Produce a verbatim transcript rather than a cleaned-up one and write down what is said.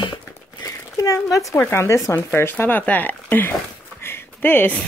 You know, let's work on this one first. How about that? This.